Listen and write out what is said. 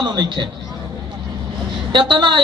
नहीं खे। इतना।